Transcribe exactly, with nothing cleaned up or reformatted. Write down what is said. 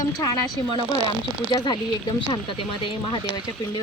एकदम छान अशी मनोभावे आमची पूजा झाली, एकदम शांततेमध्ये महादेवाच्या पिंडीवर.